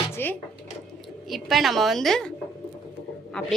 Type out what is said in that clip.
இப்போ நம்ம வந்து அப்படியே.